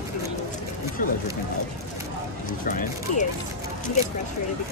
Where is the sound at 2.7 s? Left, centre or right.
Left.